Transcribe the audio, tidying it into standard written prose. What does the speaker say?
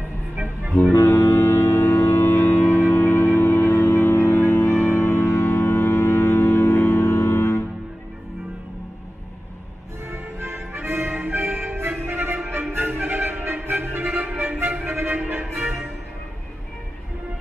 (no speech)